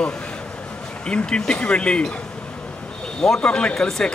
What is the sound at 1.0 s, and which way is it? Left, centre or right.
Speech, centre.